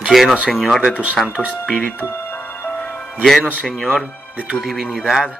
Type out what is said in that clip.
Lleno, Señor, de tu Santo Espíritu. Lleno, Señor, de tu divinidad.